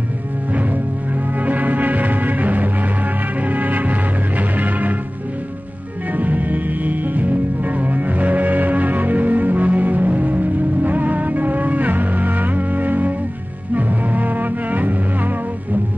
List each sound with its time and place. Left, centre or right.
1.4 s music: right
6.1 s music: right